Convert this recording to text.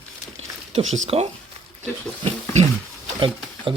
To wszystko? To wszystko. A